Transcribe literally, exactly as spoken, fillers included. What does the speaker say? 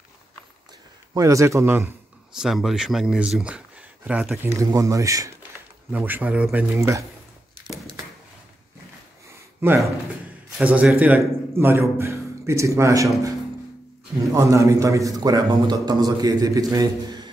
Majd azért onnan szemből is megnézzünk, rátekintünk onnan is, de most már előbb menjünk be. Na ja, ez azért tényleg nagyobb, picit másabb annál, mint amit korábban mutattam, az a két építmény.